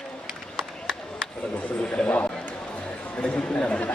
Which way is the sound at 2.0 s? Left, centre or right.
Left.